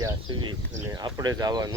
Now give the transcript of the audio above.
છીએ અને આપણે જવાનું.